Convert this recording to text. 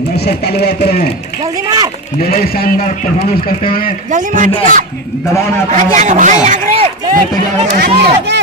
दर्शक ताली बजाते रहे। जल्दी मार। बड़े शानदार परफॉर्मेंस करते हुए जल्दी मार, दबाव में आता है। भाई आगे।